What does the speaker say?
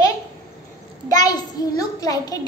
Dice. You look like a